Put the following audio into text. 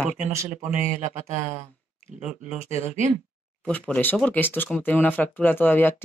¿Por qué no se le pone la pata, los dedos bien? Pues por eso, porque esto es como tener una fractura todavía activa.